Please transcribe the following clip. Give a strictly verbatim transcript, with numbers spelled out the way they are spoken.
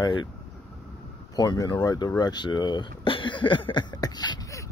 Right, point me in the right direction. Uh.